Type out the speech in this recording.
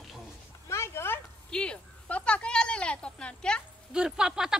My God की पापा कहिया ले लाए तो अपना के? दूर पापा त।